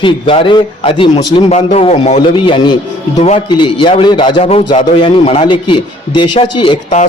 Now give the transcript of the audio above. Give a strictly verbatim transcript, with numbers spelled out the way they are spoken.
गारे आदी मुस्लिम बांधव व मौलवी यांनी दुवा केली. यावेळी राजाभाऊ जाधव यांनी म्हणाले की देशाची एकता.